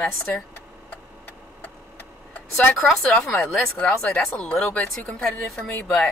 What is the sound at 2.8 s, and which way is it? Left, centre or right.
Speech, centre.